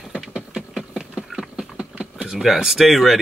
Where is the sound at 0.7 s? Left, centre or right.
Centre.